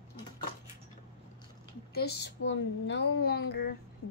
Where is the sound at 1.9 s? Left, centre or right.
Left.